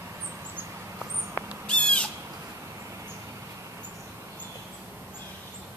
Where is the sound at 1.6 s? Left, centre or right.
Centre.